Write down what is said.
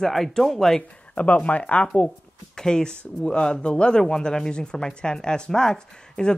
That I don't like about my Apple case, the leather one that I'm using for my XS Max, is that